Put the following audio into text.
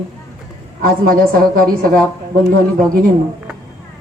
आज माझ्या सहकारी सगळ्या बंधू आणि भगिनींनो.